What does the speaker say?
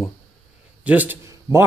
Just